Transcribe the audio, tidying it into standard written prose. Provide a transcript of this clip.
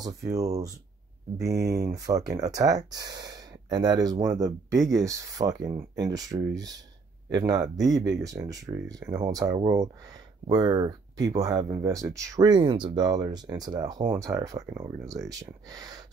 Fuels being fucking attacked, and that is one of the biggest fucking industries, if not the biggest industries in the whole entire world, where people have invested trillions of dollars into that whole entire fucking organization.